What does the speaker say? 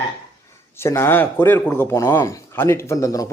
சரி, நான் கொரியர் கொடுக்க போனோம். அண்ணி டிஃபன் தந்துடும்.